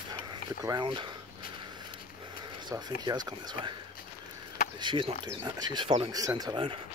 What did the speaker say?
The ground. So I think he has gone this way. But she's not doing that. She's following scent alone.